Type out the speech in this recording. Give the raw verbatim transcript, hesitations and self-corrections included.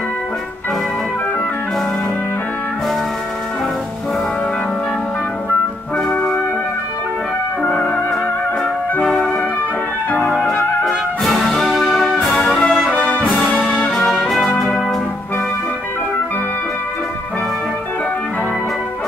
(no speech)